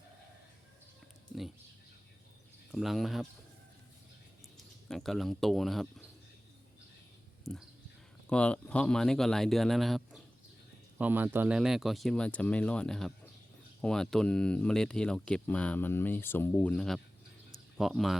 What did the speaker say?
นี่ กำลังนะครับ กำลังโตนะครับ ก็เพาะมานี่ก็หลายเดือนแล้วนะครับ เพาะมาตอนแรกๆก็คิดว่าจะไม่รอดนะครับ เพราะว่าต้นเมล็ดที่เราเก็บมามันไม่สมบูรณ์นะครับ เพาะมา